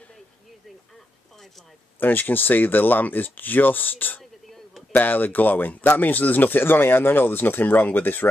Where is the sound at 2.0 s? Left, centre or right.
Left.